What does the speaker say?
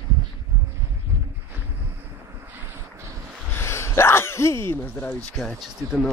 На здравичка, честита.